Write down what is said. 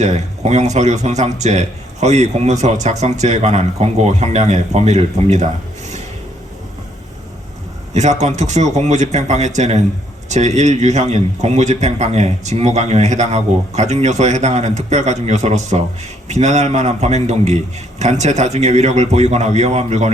공용서류 손상죄, 허위 공문서 작성죄에 관한 권고 형량의 범위를 봅니다. 이 사건 특수공무집행방해죄는 제1유형인 공무집행방해, 직무강요에 해당하고 가중요소에 해당하는 특별가중요소로서 비난할 만한 범행동기, 단체 다중의 위력을 보이거나 위험한 물건을